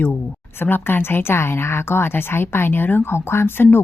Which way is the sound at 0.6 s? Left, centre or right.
Left.